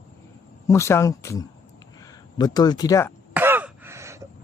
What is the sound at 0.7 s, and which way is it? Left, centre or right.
Speech, centre.